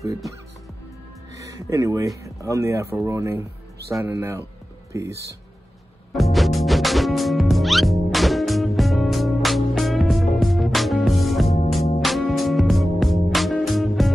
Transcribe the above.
Anyway, I'm the Afro Ronin, signing out. Peace.